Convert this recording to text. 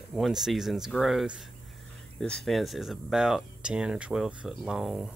One season's growth. This fence is about 10 or 12 foot long.